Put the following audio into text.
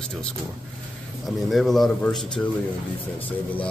Still score. I mean, they have a lot of versatility on defense. They have a lot.